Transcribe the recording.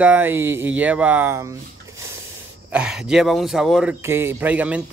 Y lleva un sabor que prácticamente.